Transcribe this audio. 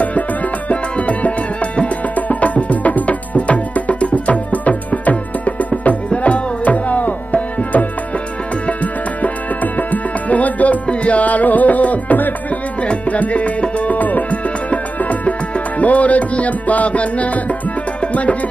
इधर आओ, इधर आओ। منهنجو پيارو محفل ۾ لڳي ٿو، مور جيئن باغن منجهه.